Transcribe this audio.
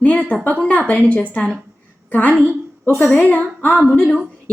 నేను తప్పకుండా ఆ పనిని చేస్తాను. కానీ ఒకవేళ ఆ మునులు